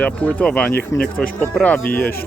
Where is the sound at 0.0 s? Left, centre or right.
Centre.